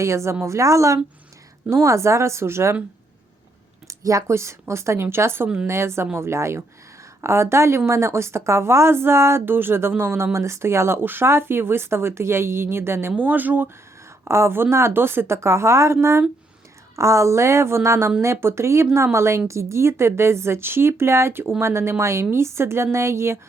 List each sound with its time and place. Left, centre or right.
0.0 s a woman's voice: right
3.8 s speech: right
13.1 s speech: right
14.3 s speech: right